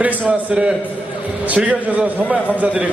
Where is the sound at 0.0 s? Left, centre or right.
Right.